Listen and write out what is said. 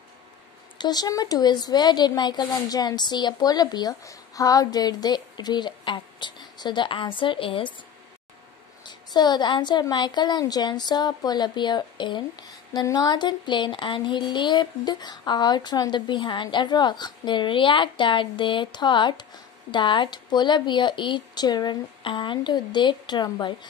Question number 2 is, where did Michael and Jane see a polar bear? How did they react? So the answer, Michael and Jane saw a polar bear in the northern plain and he leaped out from the behind a rock. They react that they thought that polar bear eat children and they trembled.